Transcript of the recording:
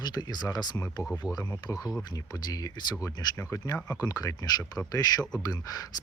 І зараз ми поговоримо про головні події сьогоднішнього дня, а конкретніше про те, що один з